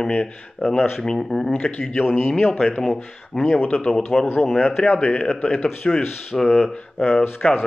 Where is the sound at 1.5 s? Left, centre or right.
Left.